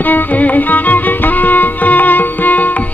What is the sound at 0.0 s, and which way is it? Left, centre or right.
Music, left.